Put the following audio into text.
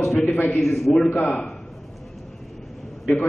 25 kg gold का।